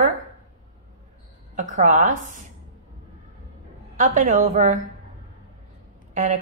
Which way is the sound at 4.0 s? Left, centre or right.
Right.